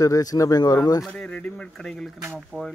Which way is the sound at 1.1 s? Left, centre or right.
Centre.